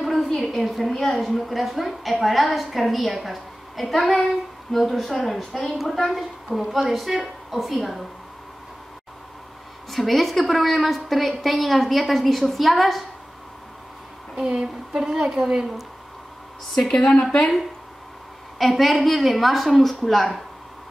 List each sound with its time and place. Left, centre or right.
0.0 s a sound: centre
0.5 s a woman's voice: centre
9.8 s a woman's voice: centre
14.3 s a woman's voice: centre
16.7 s a woman's voice: centre
18.6 s a woman's voice: centre